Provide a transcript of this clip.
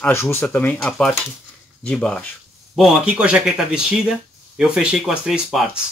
Ajusta também a parte de baixo. Bom, aqui com a jaqueta vestida, eu fechei com as três partes.